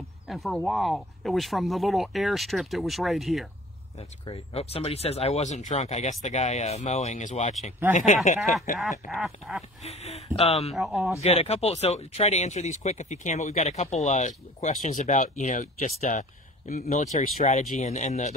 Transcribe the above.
And for a while, it was from the little airstrip that was right here. That's great. Oh, somebody says I wasn't drunk. I guess the guy mowing is watching. Awesome. Good. A couple. So try to answer these quick if you can, but we've got a couple questions about, you know, just military strategy and the